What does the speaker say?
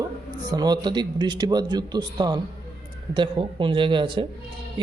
স্থান, অত্যাধিক বৃষ্টিপাতযুক্ত স্থান দেখো কোন জায়গায় আছে।